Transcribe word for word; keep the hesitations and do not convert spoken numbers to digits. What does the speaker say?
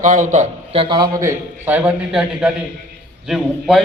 काळ होता, त्या काळामध्ये साहेबांनी त्या ठिकाणी जे उपाय.